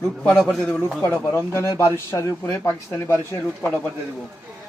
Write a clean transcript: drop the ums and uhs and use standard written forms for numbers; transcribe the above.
লুটপাট অফার দিয়ে দেবো, লুটপাট অফার। রমজানের বারিশ শাড়ির উপরে পাকিস্তানি বারিশের লুটপাট অফার দিয়ে দেবো।